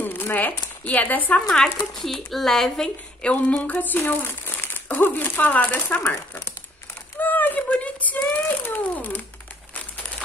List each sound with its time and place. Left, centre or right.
0.0 s speech: left
2.0 s a woman's voice: centre
3.3 s speech: left
7.2 s a sound: left
8.6 s speech: left